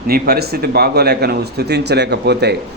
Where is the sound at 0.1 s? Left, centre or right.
Right.